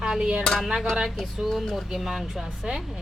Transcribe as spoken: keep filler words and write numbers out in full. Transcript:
আলিয়ার রান্না করা কিছু মুরগি মাংস আছে।